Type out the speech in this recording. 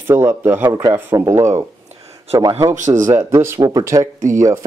Fill up the hovercraft from below. So my hopes is that this will protect the